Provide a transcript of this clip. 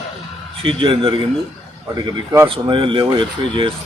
Seize చేయడం జరిగింది. వాటికి రికార్డ్స్ ఉన్నాయో లేవో వెరిఫై.